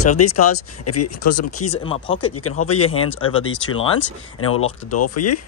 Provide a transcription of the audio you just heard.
So these cars, because some keys are in my pocket, you can hover your hands over these two lines and it will lock the door for you.